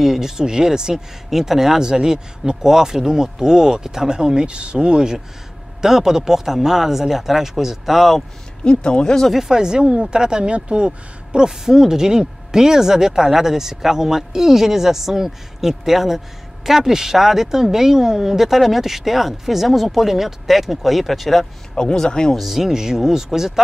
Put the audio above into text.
De sujeira assim, entranhados ali no cofre do motor, que estava realmente sujo, tampa do porta-malas ali atrás, coisa e tal. Então, eu resolvi fazer um tratamento profundo de limpeza detalhada desse carro, uma higienização interna caprichada e também um detalhamento externo. Fizemos um polimento técnico aí para tirar alguns arranhãozinhos de uso, coisa e tal.